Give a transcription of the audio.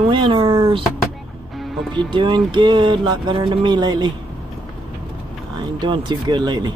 Winners. Hope you're doing good. A lot better than me lately. I ain't doing too good lately.